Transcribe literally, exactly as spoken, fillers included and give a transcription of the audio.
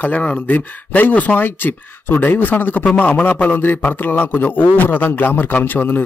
கல்யாணம் நடந்து டைவர்ஸும் ஆயிடுச்சு. ஸோ டைவர்ஸ் ஆனதுக்கப்புறமா அமலா பால் வந்து படத்துலலாம் கொஞ்சம் ஓவராக தான் கிளாமர் காமிச்சு வந்து.